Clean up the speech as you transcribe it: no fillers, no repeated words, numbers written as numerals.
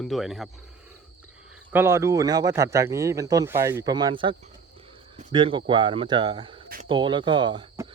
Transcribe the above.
ด้วยนะครับ ก็รอดูนะครับว่าถัดจากนี้เป็นต้นไปอีกประมาณสัก เดือนกว่าๆนะมันจะโตแล้วก็